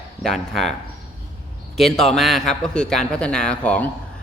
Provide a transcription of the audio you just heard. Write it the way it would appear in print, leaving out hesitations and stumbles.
ด้านข้าง เกณฑ์ต่อมาครับก็คือการพัฒนาของ